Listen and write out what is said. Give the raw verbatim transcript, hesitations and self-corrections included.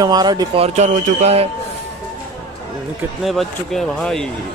हमारा डिपार्चर हो चुका है। कितने बज चुके हैं भाई?